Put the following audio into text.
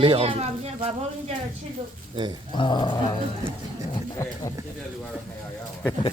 လေးအောင် ပါဗျာဘာဘုန်းကြီးကျတော့ချစ်လို့ အဲ အာ ချစ်တဲ့လူကတော့200ရပါ။